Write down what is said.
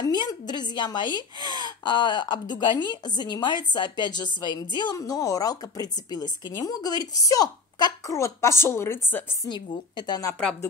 Момент, друзья мои, Абдугани занимается опять же своим делом, но Уралка прицепилась к нему, говорит, все, как крот пошел рыться в снегу. Это она про.